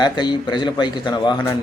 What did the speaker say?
అయ్యి ప్రజలపైకి తన వాహనాన్ని.